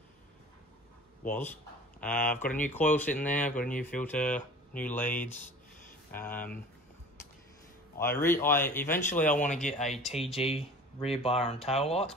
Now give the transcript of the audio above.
Was. I've got a new coil sitting there, I've got a new filter, new leads. I eventually want to get a TG rear bar and tail lights.